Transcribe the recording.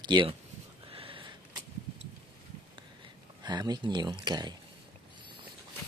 Giường. Thả miết nhiều kệ.